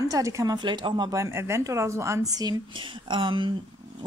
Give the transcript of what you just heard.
Die kann man vielleicht auch mal beim Event oder so anziehen.